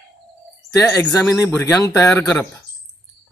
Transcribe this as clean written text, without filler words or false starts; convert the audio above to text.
त्या एग्जामींनी भुरग्यांक तयार करप.